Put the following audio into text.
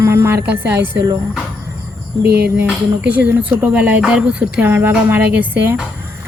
আমার মার কাছে আইছিল বিয়ে নেওয়ার জন্য। কিসের জন্য? ছোটোবেলায় 1.5 বছর থেকে আমার বাবা মারা গেছে।